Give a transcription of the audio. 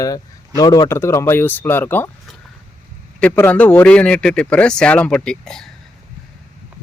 Load ஓட்டுறதுக்கு ரொம்ப யூஸ்ஃபுல்லாக இருக்கும். டிப்பர் வந்து ஒரு யூனிட் டிப்பரு, சேலம் பொட்டி.